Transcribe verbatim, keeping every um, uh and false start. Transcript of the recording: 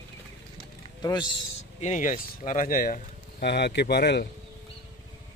Terus ini guys, larasnya ya, H H G barrel.